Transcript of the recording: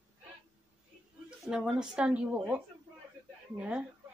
And then when I stand you up, yeah.